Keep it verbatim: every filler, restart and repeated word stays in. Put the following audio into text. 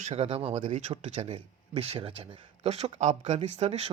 স্বাগতম আমাদের এই ছোট্ট চ্যানেল বিশ্বের চ্যানেল। দর্শক, আফগানিস্তানের।